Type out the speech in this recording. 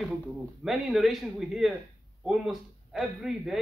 Durood. Many narrations we hear almost every day.